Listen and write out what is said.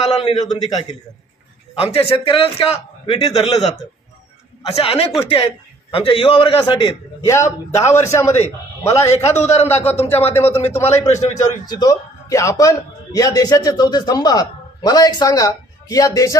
मालाला निर्यातबंदी का केली जाते? आमच्या शेतकऱ्यालाच का वेठीस धरलं जातं? अशा अनेक गोष्टी आहेत आमच्या युवा वर्गासाठी आहेत. या 10 वर्षामध्ये मला एखादं उदाहरण दाखवा. तुमच्या माध्यमातून मी तुम्हालाही प्रश्न विचारू इच्छितो की आपण या देशाचे चौथे स्तंभ आहात. मला एक सांगा की या देशात.